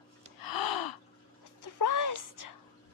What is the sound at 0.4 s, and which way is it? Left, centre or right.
Gasp, left.